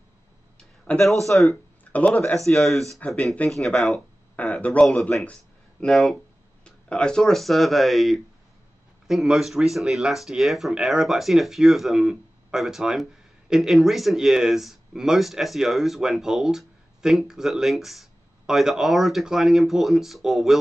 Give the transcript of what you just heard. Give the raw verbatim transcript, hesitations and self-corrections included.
And then also, a lot of S E Os have been thinking about uh, the role of links. Now, I saw a survey, I think most recently last year from Aira, but I've seen a few of them over time. In, in recent years, most S E Os, when polled, think that links either are of declining importance or will